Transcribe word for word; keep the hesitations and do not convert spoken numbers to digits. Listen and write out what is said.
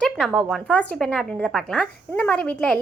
Tip number one, first tip என்ன அப்படின்றத பார்க்கலாம். இந்த மாதிரி வீட்டில்.